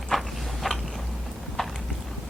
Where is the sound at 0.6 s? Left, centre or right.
Centre.